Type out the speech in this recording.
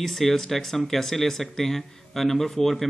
Sales tax हम कैसे ले सकते हैं। नंबर 4 पे।